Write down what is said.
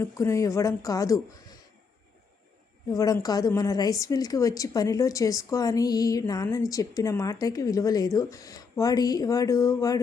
ఇవ్వడం కాదు. మన రైస్ మిల్కి వచ్చి పనిలో చేసుకో అని ఈ నాన్నని చెప్పిన మాటకి విలువలేదు. వాడు.